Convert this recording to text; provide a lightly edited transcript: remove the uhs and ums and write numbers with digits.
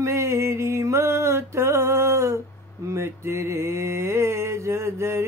मेरी माता, मैं तेरे।